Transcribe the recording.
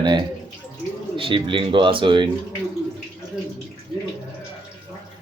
এখানে শিবলিঙ্গ আছেন।